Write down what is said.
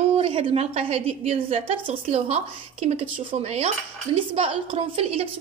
ضروري هاد المعلقة هذه ديال الزعتر تغسلوها كما كتشوفوا معايا. بالنسبة للقرنفل الا.